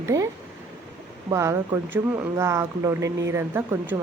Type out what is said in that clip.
అంటే బాగా కొంచెం ఇంకా ఆకులో ఉండే నీరంతా కొంచెం.